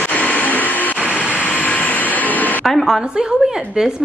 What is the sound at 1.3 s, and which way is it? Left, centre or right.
Vehicle, left.